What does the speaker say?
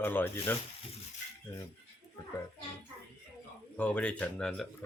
อร่อยดีนะ เออแปลกๆพ่อไม่ได้ฉันนานแล้ว